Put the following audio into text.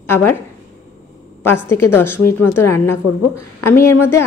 আবার 5 থেকে 10 মিনিট মতো রান্না করব। আমি এর মধ্যে